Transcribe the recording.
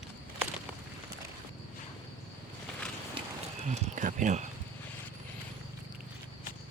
ครับพี่น้อง